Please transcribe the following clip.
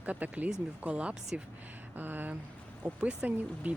Катаклізмів, колапсів, описані в Біблії.